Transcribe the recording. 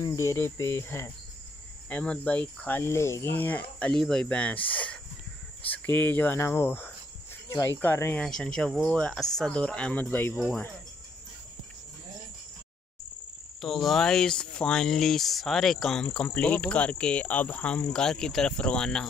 डेरे पे है। अहमद भाई खाल ले गए हैं, अली भाई भैंस के जो है ना वो चुवाई कर रहे हैं। शनशाह वो है, असद और अहमद भाई वो हैं। तो गाइस फाइनली सारे काम कंप्लीट करके अब हम घर की तरफ रवाना।